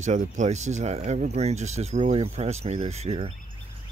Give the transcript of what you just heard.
Other places. Evergreen just has really impressed me this year.